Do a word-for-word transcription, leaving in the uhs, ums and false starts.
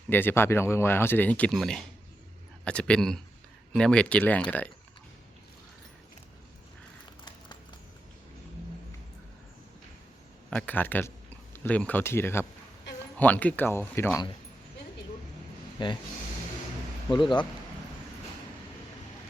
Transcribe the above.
เดี๋ยวสิพาพี่น้องเบิ่งว่าเฮาสิได้หยังกินมื้อนี้ อาจจะเป็น แนวมาเฮ็ดกินแลงก็ได้ อากาศก็ เริ่มเข้าที่แล้วครับ ร้อนคือเก่าพี่น้องเอ้ย เอ้ย บ่รู้ดอก